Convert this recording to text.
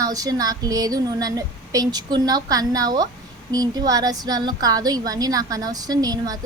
అవసరం నాకు లేదు. నువ్వు నన్ను పెంచుకున్నావు, కన్నావో, నీ ఇంటి వారసురాలు కాదు, ఇవన్నీ నాకు అనవసరం. నేను మాత్రం.